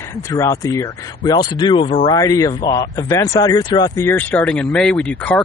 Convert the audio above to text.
throughout the year. We also do a variety of events out here throughout the year. Starting in May, we do car